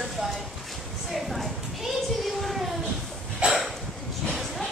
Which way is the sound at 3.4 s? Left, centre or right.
Right.